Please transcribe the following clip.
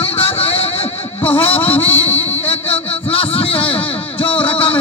अंदर एक बहुत ही एक फिलासफी है जो रकम।